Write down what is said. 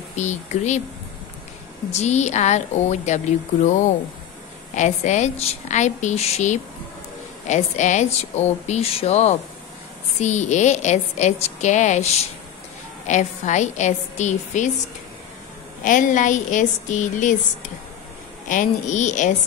P grip, GROW grow, SHIP ship, SHOP shop, CASH cash, FIST fist, LIST list, NEST.